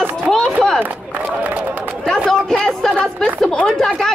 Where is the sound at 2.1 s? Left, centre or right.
Centre.